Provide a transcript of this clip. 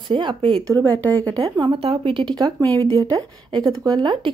අපේ ඉතුරු බැටර් එකට මම තව පිටි ටිකක් මේ විදිහට එකතු කරලා.